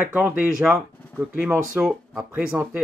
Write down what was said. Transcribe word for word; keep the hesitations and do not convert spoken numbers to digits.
Cinq ans déjà que Clemenceau a présenté.